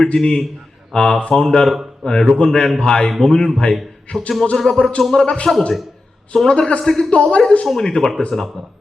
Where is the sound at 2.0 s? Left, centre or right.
Left.